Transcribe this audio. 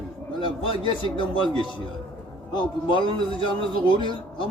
Böyle gerçekten vazgeçin yani. Ha, malınızı canınızı koruyun ama.